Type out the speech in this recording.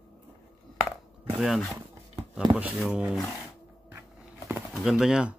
Ito yan. Tapos yung ang ganda niya.